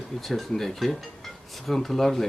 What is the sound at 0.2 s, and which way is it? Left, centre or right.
Speech, centre.